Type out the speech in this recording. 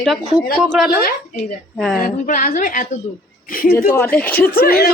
এটা খুব কোকড়ানো। এই দেখ, হ্যাঁ। এরকম করে আসবে এত দূর। যেহেতু অনেকটা চুল।